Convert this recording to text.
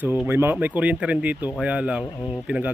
So may kuryente rin dito, kaya lang ang